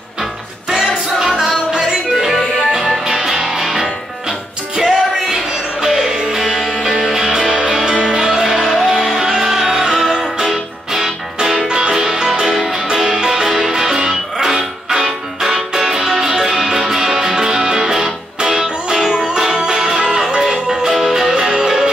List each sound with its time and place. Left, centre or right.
0.7 s music: right
2.1 s music: centre
11.4 s music: right
11.9 s music: centre